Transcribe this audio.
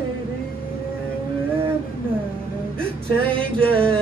Changes.